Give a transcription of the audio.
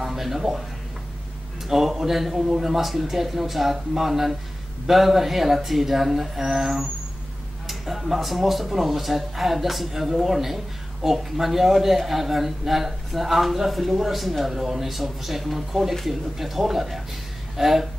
Använda våld. Och den omogna maskuliniteten också att mannen behöver hela tiden, alltså måste på något sätt hävda sin överordning. Och man gör det även när andra förlorar sin överordning, så försöker man kollektivt upprätthålla det.